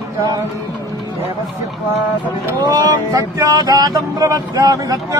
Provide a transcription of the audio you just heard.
ఓం సత్యాజాతం ప్రవక్ష్యామి సత్య.